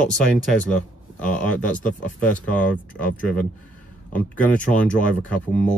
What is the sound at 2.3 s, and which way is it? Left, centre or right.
Speech, centre.